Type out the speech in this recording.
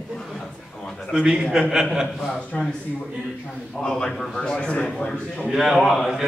I want that. The Yeah. Well, I was trying to see what you were trying to do. Oh, like reversing it. Reverse it. Yeah, well, I